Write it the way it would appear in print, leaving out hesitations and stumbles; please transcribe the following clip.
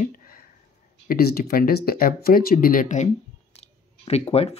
It is defined as the average delay time required.